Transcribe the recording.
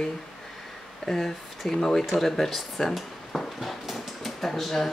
W tej małej torebeczce. Także.